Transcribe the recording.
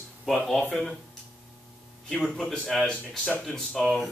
But often he would put this as acceptance of